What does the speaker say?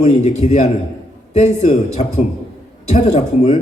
이제 기대하는 댄스 작품, 체조 작품을.